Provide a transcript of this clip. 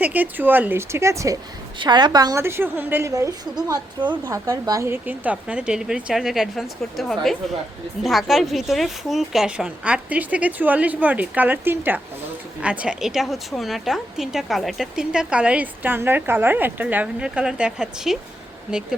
থেকে 44, ঠিক আছে? সারা বাংলাদেশে হোম ডেলিভারি, শুধুমাত্র ঢাকার বাইরে কিন্তু আপনাদের ডেলিভারি চার্জ আগে অ্যাডভান্স করতে হবে। ঢাকার ভিতরে full cash on. 38 থেকে 44 বডি, কালার তিনটা। আচ্ছা, এটা হচ্ছে ওনাটা, তিনটা কালার, এটা তিনটা কালারই স্ট্যান্ডার্ড কালার। একটা ল্যাভেন্ডার কালার দেখাচ্ছি, দেখতে।